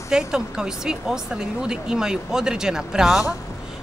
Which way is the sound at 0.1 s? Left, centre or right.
Centre.